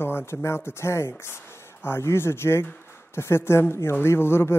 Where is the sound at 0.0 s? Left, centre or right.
Left.